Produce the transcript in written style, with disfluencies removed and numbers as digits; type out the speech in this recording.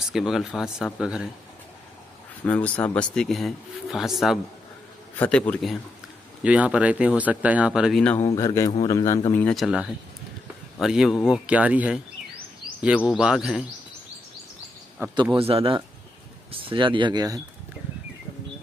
उसके बगल फ़हद साहब का घर है। महबूब साहब बस्ती के हैं, फ़हद साहब फ़तेहपुर के हैं, जो यहाँ पर रहते हैं। हो सकता है यहाँ पर अभी ना हो, घर गए हों, रमज़ान का महीना चल रहा है। और ये वो क्यारी है, ये वो बाग हैं। अब तो बहुत ज़्यादा सजा दिया गया है।